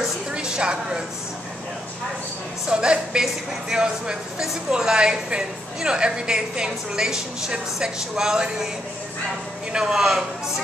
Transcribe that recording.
Three chakras. So that basically deals with physical life and, you know, everyday things, relationships, sexuality, you know,